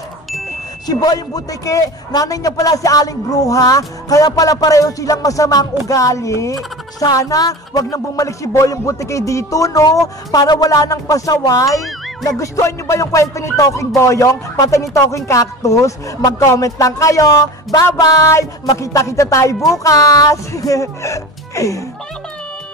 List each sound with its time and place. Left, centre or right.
0.8 s speech: left
12.2 s music: left
16.3 s speech: left